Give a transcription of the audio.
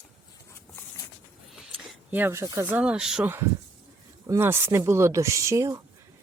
Я вже казала, що у нас не було дощів.